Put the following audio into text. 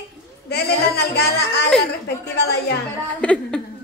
Dele la nalgada a la respectiva Dayana.